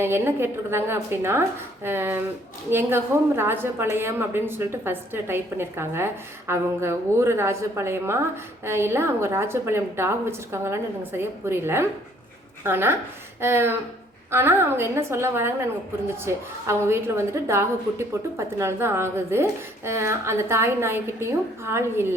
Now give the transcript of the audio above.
என்ன கேட்டிருக்கிறாங்க அப்படின்னா, எங்கள் ஹோம் ராஜபாளையம் அப்படின்னு சொல்லிட்டு ஃபஸ்ட்டு டைப் பண்ணியிருக்காங்க. அவங்க ஊர் ராஜபாளையமா இல்லை அவங்க ராஜபாளையம் டாக் வச்சுருக்காங்களான்னு எனக்கு சரியாக புரியல. ஆனால் அவங்க என்ன சொல்ல வராங்கன்னு எனக்கு புரிஞ்சிச்சு. அவங்க வீட்டில் வந்துட்டு டாகு குட்டி போட்டு 10 நாள் தான் ஆகுது. அந்த தாய் நாய்க்கிட்டேயும் பால் இல்லை.